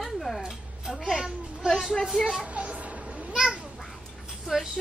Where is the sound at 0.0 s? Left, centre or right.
Centre.